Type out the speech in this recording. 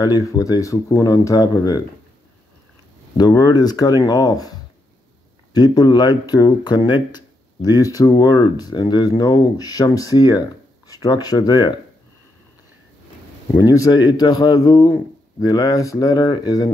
Alif with a sukoon on top of it. The word is cutting off. People like to connect these two words, and there's no shamsiya structure there. When you say ittakhadhu, the last letter is an